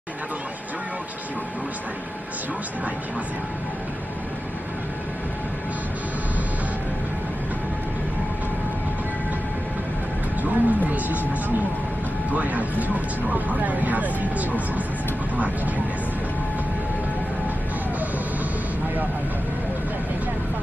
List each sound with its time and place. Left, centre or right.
10.4 s speech: right